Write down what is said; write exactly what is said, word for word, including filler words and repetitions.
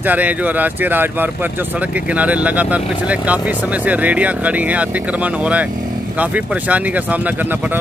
जा रहे हैं जो राष्ट्रीय राजमार्ग पर जो सड़क के किनारे लगातार पिछले काफ़ी समय से रेहड़ियां खड़ी हैं, अतिक्रमण हो रहा है, काफ़ी परेशानी का सामना करना पड़ रहा है।